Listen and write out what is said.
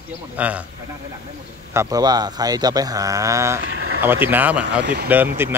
เยอะหมดเลยถอยหน้าถอยหลังได้หมดเลย ครับเพื่อว่าใครจะไปหา เอามาติดน้ำอ่ะเอาติดเดินติด